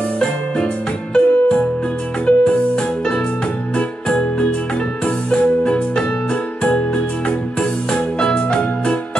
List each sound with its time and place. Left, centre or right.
1.1 s music: centre
7.9 s music: centre